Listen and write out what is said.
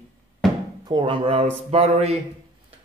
4 ampere hours battery.